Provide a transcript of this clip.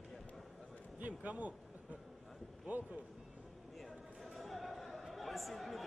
Дим, кому? Волкову? Нет. Василий.